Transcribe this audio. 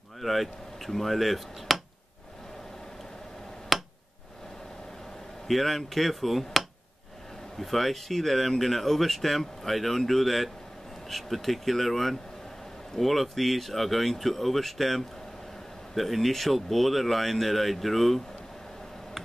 My right to my left. Here I'm careful. If I see that I'm going to overstamp, I don't do that particular one. All of these are going to overstamp the initial border line that I drew.